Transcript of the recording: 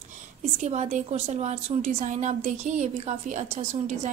इसके बाद एक और सलवार सूट डिज़ाइन आप देखिए, ये भी काफ़ी अच्छा सूट डिज़ाइन।